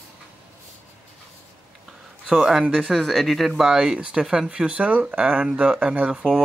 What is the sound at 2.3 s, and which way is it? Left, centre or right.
Speech, centre.